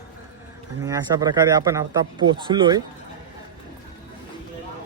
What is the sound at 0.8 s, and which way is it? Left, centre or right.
Speech, centre.